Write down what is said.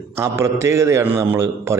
ആ പ്രത്യേകതയാണ് നമ്മൾ പറയുന്നത്.